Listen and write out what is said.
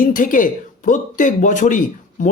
থেকে প্রত্যেক বছরই।